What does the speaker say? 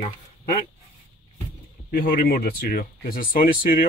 And we have removed the stereo. This is Sony stereo.